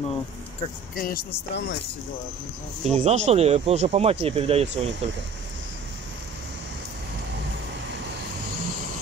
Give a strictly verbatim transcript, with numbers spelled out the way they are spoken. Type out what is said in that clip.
Ну, как, конечно, странно это все дела. Ты не знал, что ли? Это уже по матери передается у них только.